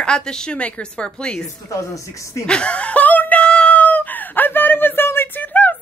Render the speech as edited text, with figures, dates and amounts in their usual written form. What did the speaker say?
At the Shoemakers for, please? Since 2016. Oh no! I thought it was only